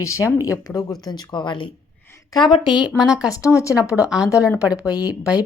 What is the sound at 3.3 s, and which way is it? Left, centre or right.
Speech, left.